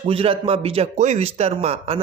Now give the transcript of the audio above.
ગુજરાતમાં બીજા કોઈ વિસ્તારમાં આના.